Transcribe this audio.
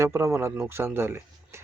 प्रमाणात नुकसान झाले.